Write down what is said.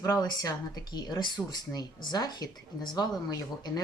Зібралися на такий ресурсний захід і назвали ми його.